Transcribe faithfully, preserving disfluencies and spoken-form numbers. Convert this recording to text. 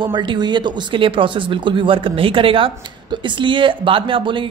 Multi हुई है तो उसके लिए प्रोसेस बिल्कुल भी वर्क नहीं करेगा। तो इसलिए बाद में आप बोलेंगे।